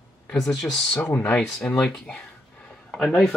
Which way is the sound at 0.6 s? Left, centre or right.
Centre.